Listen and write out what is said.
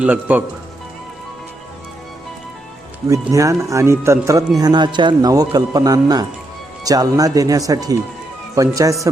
लगबग. विज्ञान आणि तंत्रज्ञानाच्या नवकल्पनांना चालना देण्यासाठी पंचायत.